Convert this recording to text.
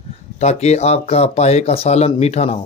ताकि आपका पाए का सालन मीठा ना हो।